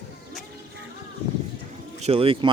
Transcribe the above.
Чоловік.